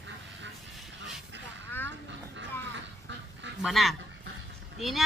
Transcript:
Bẩn à? Tí nhá.